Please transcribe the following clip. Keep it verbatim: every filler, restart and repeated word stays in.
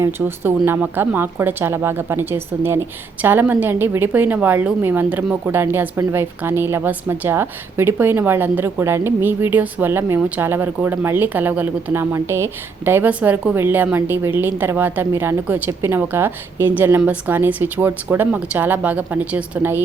మేము చూస్తూ ఉన్నామక్క, మాకు కూడా చాలా బాగా పనిచేస్తుంది అని చాలామంది అండి. విడిపోయిన వాళ్ళు మేమందరము కూడా అండి, హస్బెండ్ వైఫ్ కానీ లవర్స్ మధ్య విడిపోయిన వాళ్ళందరూ కూడా అండి, మీ వీడియోస్ వల్ల మేము చాలా వరకు కూడా మళ్ళీ కలవగలుగుతున్నాము. అంటే డైవర్స్ వరకు వెళ్ళామండి. వెళ్ళిన తర్వాత మీరు అనుకో చెప్పిన ఒక ఏంజల్ నెంబర్స్ కానీ స్విచ్ బోర్డ్స్ కూడా మాకు చాలా బాగా పనిచేస్తున్నాయి.